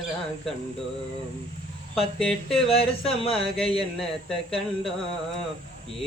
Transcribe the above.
தான் கண்டோம். 18 வருஷமாக என்னத்தை கண்டோம்.